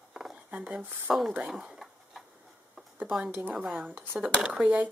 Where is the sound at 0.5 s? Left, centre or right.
Centre.